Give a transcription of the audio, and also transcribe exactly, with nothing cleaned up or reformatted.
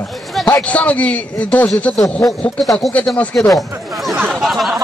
はい、木佐貫投手、ちょっとほ、ほっぺたこけてますけど。